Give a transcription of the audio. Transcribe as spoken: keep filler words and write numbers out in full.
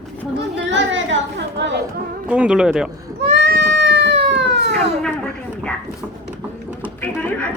꼭 눌러줘야 돼. 꼭 눌러야 돼요. 성능 모드입니다. 패드를.